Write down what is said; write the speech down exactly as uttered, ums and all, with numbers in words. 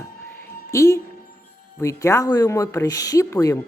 І витягуємо, прищіпуємо.